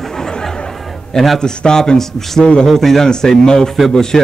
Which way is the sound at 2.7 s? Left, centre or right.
Centre.